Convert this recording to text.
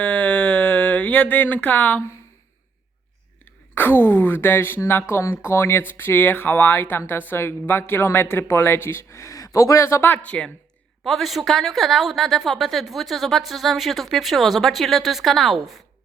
Jedynka. Kurde, na koniec przyjechała i tam te sobie 2 kilometry polecisz. W ogóle zobaczcie. Po wyszukaniu kanałów na DVB-T2 zobaczcie, co nam się tu wpieprzyło. Zobaczcie, ile to jest kanałów.